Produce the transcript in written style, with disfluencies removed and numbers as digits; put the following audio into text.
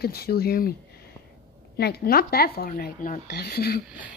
Can still hear me. Like, not that far, like, not that far.